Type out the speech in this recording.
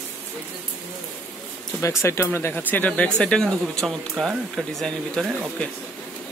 তো ব্যাক সাইডটা আমরা দেখাচ্ছি, এটা ব্যাক সাইডটা কিন্তু খুবই চমৎকার একটা ডিজাইনের ভিতরে। ওকে।